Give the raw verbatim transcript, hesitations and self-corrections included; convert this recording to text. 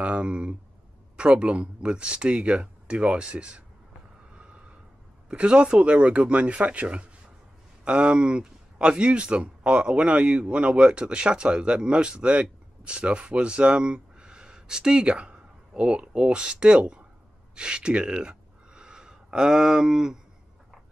Um, problem with Stiga devices, because I thought they were a good manufacturer. Um, I've used them I, when I when I worked at the Chateau. That most of their stuff was um, Stiga or or Still, Still. Um,